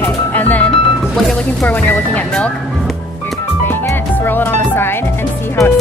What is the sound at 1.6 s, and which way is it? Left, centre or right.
Speech, left.